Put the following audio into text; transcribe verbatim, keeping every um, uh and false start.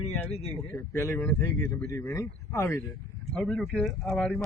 આવી ગઈ છે. ઓકે, પહેલી વીણી થઈ ગઈ છે, બીજી વીણી આવી છે. હવે બીજું કે આ વાડીમાં.